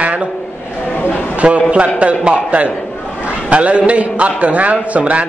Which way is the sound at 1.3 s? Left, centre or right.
Right.